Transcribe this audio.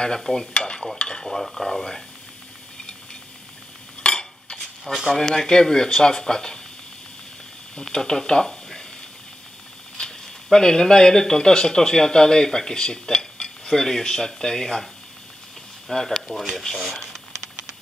Näillä punttaa kohta, kun alkaa olla. Alkaa olla näin kevyet safkat. Mutta välillä näin, ja nyt on tässä tosiaan tää leipäkin sitten följyssä, ettei ihan nälkäkurjeksi ole.